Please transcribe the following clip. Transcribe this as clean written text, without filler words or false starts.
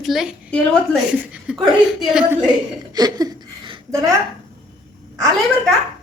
तेल ओतलंय कढईत, तेल ओतलंय. जरा आलंय बरं का.